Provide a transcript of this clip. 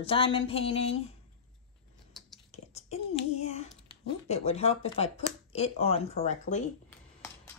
Diamond painting. Get in there. Oop, it would help if I put it on correctly.